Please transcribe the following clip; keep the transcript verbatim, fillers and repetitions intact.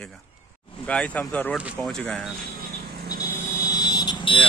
Guys हम सब road पे पहुंच गए हैं। ये।